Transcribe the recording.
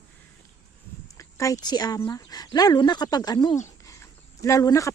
Kahit si ama. Lalo na kapag ano, lalo na kapag